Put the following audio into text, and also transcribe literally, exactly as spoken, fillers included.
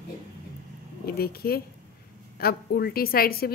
ये देखिए, अब उल्टी साइड से भी।